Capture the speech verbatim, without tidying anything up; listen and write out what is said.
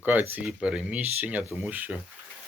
Локації, переміщення, тому що.